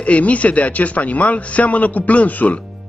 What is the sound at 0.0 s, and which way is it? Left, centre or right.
Speech, left.